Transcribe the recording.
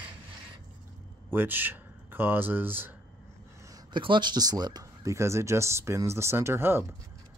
which causes the clutch to slip because it just spins the center hub.